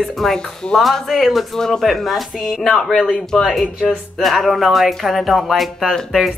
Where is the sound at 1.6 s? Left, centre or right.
Centre.